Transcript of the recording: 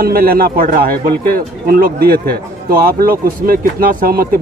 में लेना पड़ रहा है बोल के उन लोग दिए थे, तो आप लोग उसमें कितना सहमति?